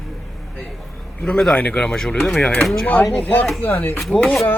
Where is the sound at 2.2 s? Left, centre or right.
Centre.